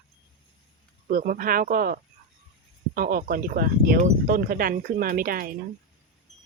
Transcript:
เปลือกมะพร้าวก็ เอาออกก่อนดีกว่า เดี๋ยวต้นเขาดันขึ้นมาไม่ได้นะ